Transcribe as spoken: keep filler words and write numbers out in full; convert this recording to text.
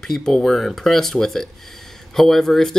People were impressed with it. However, if